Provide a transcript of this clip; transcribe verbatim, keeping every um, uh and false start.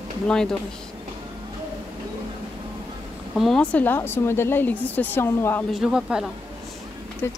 Blanc et doré. Au moment, celle-là, ce modèle-là, il existe aussi en noir, mais je le vois pas là. Peut-être.